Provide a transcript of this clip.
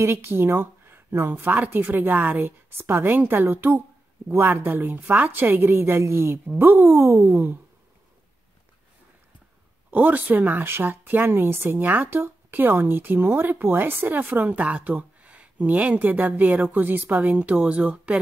Birichino, non farti fregare, spaventalo tu, guardalo in faccia e gridagli Buh! Orso e Masha ti hanno insegnato che ogni timore può essere affrontato. Niente è davvero così spaventoso.